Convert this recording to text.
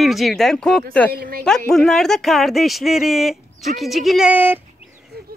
Civcivden korktu. Bak bunlar da kardeşleri. Ciki cikiler.